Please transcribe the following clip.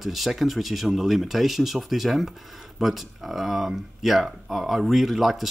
In seconds, which is on the limitations of this amp. But yeah, I really like the